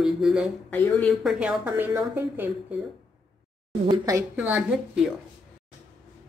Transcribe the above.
Né? Aí eu limpo porque ela também não tem tempo, entendeu? Vou limpar esse lado aqui, ó.